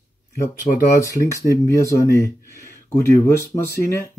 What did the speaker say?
Ich habe zwar da jetzt links neben mir so eine gute Wurstmaschine.